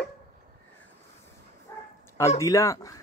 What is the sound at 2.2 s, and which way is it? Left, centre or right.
Speech, centre.